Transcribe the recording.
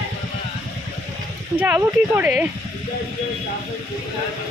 যাবো কি করে?